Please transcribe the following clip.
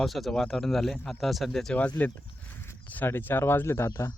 पावसाचं वातावरण झाले. आता सध्याचे वाजलेत 4:30 वाजलेत आता.